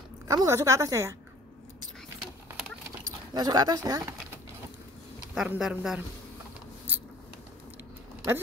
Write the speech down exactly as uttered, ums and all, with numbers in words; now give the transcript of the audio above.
Kamu nggak suka atasnya ya? Nggak suka atasnya? Bentar, bentar, bentar. Berarti.